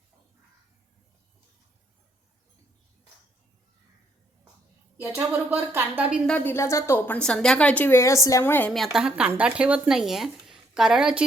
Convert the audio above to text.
याच्याबरोबर कांदा बिंदा दिला जातो, पण संध्याकाळची वेळ असल्यामुळे मी आता हा कांदा ठेवत नाही आहे. कारळाची.